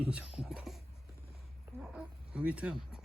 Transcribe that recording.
자꾸 먹어. 여기 있어요.